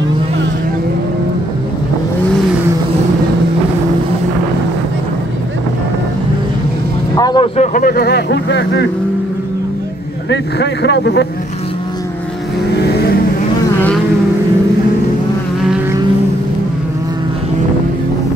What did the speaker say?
Alles gelukkig goed weg nu. Niet, geen grote.